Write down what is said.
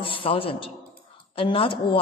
Thousand. Another.